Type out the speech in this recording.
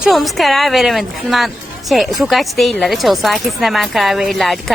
Çoğumuz karar veremedik. Şundan çok aç değiller. Aç olsa kesin hemen karar verirlerdi.